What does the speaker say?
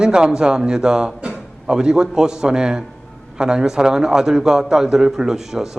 감사합니다. 아버지, 이곳 보스턴에 하나님의 사랑하는 아들과 딸들을 불러주셔서.